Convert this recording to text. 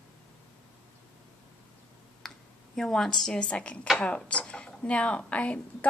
You'll want to do a second coat. Now, I got